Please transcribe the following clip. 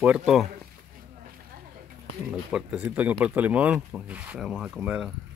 Puerto, en el puertecito, en el Puerto Limón. Aquí vamos a comer.